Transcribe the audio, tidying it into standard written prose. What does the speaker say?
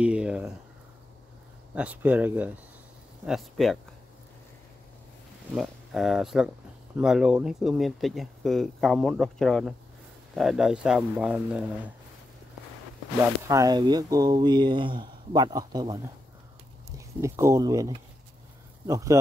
Asparagus aspect ស្លឹកម៉ាឡូនេះគឺមានតិចគឺកាលមុនដុះច្រើនតែដោយសារមិនបានថែវាក៏វាបាត់អស់ទៅបាទនេះកូនវានេះដុះច្រើន។